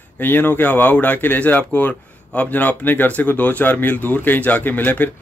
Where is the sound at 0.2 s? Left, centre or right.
Left.